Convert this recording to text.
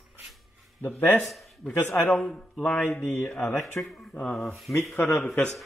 The best, because I don't like the electric meat cutter because